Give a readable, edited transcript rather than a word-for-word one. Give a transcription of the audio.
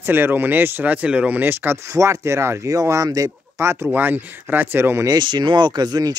Rațele românești cad foarte rar. Eu am de 4 ani rațe românești și nu au căzut.